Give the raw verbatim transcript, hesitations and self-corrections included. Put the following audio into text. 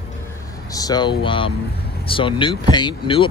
So, um, so new paint, new